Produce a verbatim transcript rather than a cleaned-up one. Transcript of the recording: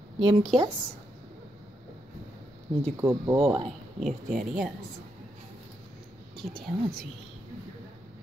You give him a kiss? You're a good boy. Yes, that is. What you telling, sweetie?